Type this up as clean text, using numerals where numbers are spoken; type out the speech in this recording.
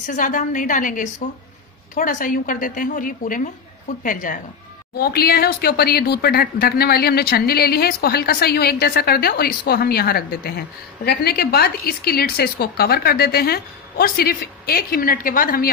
इससे ज़्यादा हम नहीं डालेंगे इसको, थोड़ा सा यूं कर देते हैं और ये पूरे में खुद फैल जाएगा। वोक लिया है, उसके ऊपर ये दूध पर ढकने वाली हमने छन्नी ले ली है। इसको हल्का सा यूं एक जैसा कर दें और इसको हम यहाँ रख देते हैं। रखने के बाद इसकी लिड से इसको कवर कर देते हैं और सिर्फ एक ही मिनट के बाद हम ये।